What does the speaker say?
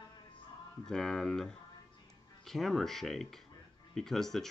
than camera shake, because the